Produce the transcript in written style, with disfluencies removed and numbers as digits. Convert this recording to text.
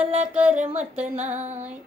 करमत नाही.